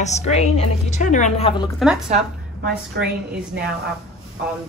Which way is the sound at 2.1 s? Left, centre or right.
Right.